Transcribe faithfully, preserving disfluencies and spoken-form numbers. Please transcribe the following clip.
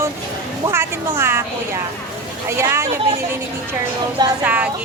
Buhatin mo nga, kuya. Ayan, yung binili ni Teacher Rose na saging.